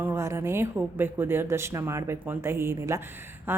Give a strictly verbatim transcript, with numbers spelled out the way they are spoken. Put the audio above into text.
ವಾರನೇ ಹೋಗಬೇಕು, ದೇವ್ರ ದರ್ಶನ ಮಾಡಬೇಕು ಅಂತ ಏನಿಲ್ಲ.